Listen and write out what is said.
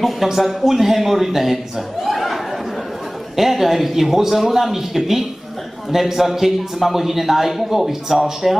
Geguckt und gesagt, un Hämorrhoide hätten Sie. Ja, da hab ich die Hose runter, mich gebickt und hab gesagt, könnten Sie mal hinten reingucken, ob ich Zahnstecher